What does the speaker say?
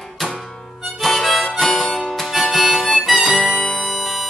(no speech)